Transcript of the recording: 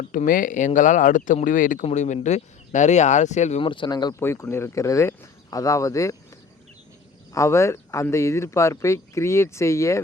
மட்டுமே எங்களால் அடுத்த முடிவை எடுக்க முடியும் என்று நிறைய அரசியல் விமர்சனங்கள் போய்க்கொண்டிருக்கிறது. அதாவது அவர் அந்த எதிர்பார்ப்பை கிரியேட் செய்ய.